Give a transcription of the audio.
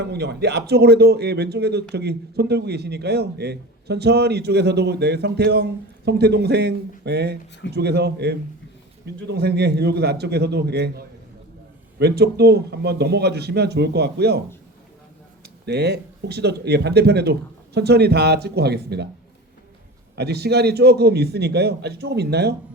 한국 영화. 네, 앞쪽으로도 예, 왼쪽에도 저기 손 들고 계시니까요. 예, 천천히 이쪽에서도 네, 성태형, 성태 동생, 예, 이쪽에서 예, 민주 동생, 예, 여기서 앞쪽에서도 예, 왼쪽도 한번 넘어가 주시면 좋을 것 같고요. 네, 혹시 더 예, 반대편에도 천천히 다 찍고 가겠습니다. 아직 시간이 조금 있으니까요. 아직 조금 있나요?